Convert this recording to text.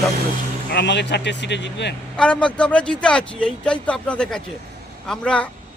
করেছি। আরামবাগের 4টে সিটে জিতবেন? আরামবাগ তো আমরা জিতে আছি, এইটাই তো আপনাদের কাছে। আমরা।